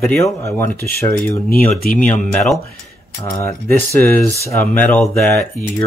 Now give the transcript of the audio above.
Video, I wanted to show you neodymium metal. This is a metal that you're